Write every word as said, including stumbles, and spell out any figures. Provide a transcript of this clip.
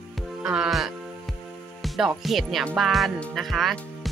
อ ดอกเห็ดเนี่ยบานนะคะ